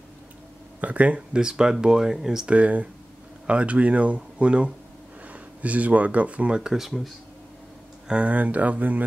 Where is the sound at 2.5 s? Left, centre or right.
Right.